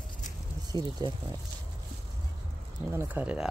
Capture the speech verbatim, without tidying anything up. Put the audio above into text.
You can see the difference. I'm gonna cut it out.